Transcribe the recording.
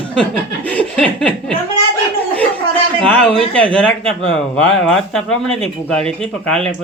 હા, હું ત્યાં જરાક વાર્તા પ્રમાણે પુગાડી હતી, પણ કાલે.